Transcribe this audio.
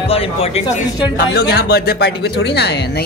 और इम्पोर्टेंट चीज, हम लोग यहाँ बर्थडे पार्टी पे थोड़ी ना आए हैं, नहीं।